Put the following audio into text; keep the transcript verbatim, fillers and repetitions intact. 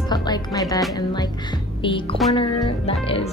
Put like my bed in like the corner that is.